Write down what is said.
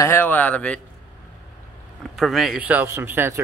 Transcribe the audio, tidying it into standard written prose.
The hell out of it. Prevent yourself some sensor.